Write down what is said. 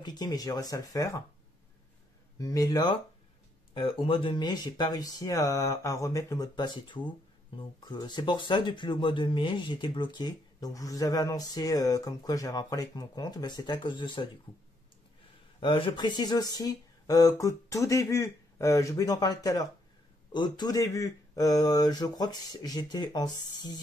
Compliqué, mais j'ai réussi à le faire. Mais là, au mois de mai, j'ai pas réussi à remettre le mot de passe et tout. Donc c'est pour ça que depuis le mois de mai, j'étais bloqué. Donc je vous avais annoncé comme quoi j'avais un problème avec mon compte, ben, c'était à cause de ça du coup. Je précise aussi qu'au tout début, j'ai oublié d'en parler tout à l'heure. Au tout début, je crois que j'étais en 6.